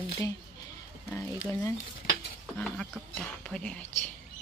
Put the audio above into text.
근데 이거는 아깝다. 버려야지.